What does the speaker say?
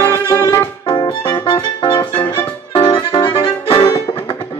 (no speech)